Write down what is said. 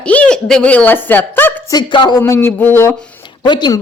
І дивилася, так цікаво мені було. Потім.